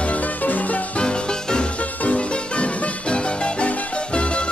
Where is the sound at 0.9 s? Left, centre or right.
Left.